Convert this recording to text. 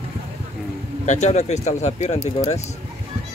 Kaca udah kristal safir anti gores.